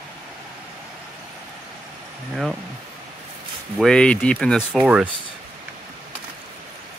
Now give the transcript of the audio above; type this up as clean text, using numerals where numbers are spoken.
Yep. Way deep in this forest.